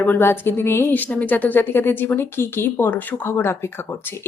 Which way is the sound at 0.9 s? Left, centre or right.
Left.